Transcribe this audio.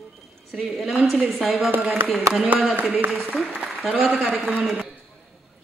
శ్రీ యలమంచిలి సాయిబాబా గారికి ధన్యవాదాలు తెలియజేస్తూ తర్వాత కార్యక్రమాన్ని.